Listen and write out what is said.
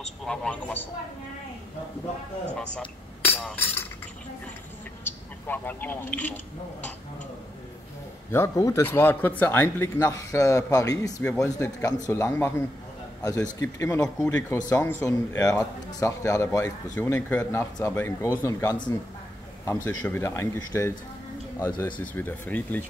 Pour avoir un croissant. Enfin, ça, plutôt un Allemand. Ja gut, das war ein kurzer Einblick nach Paris. Wir wollen es nicht ganz so lang machen. Also es gibt immer noch gute Croissants und er hat gesagt, er hat ein paar Explosionen gehört nachts, aber im Großen und Ganzen haben sie es schon wieder eingestellt. Also es ist wieder friedlich.